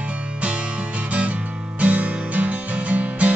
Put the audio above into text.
(no speech)